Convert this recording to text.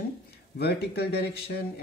Vertical direction.